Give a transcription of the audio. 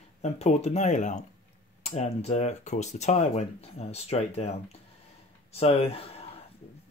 and pulled the nail out. And of course the tyre went straight down. So